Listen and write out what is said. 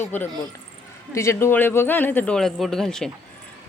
परत बोट. तिचे डोळे बघा, नाही तर डोळ्यात बोट घालशील.